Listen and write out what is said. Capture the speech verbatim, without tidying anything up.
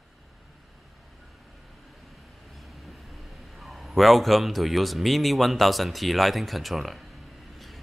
Welcome to use Mini one thousand T lighting controller.